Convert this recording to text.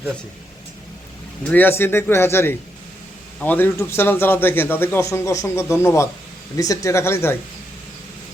আছি Yasin agro hatchery. আমাদের YouTube channel যারা দেখেন তাদেরকে অসংখ্য অসংখ্য ধন্যবাদ। নিচের টেটা খালি থাক।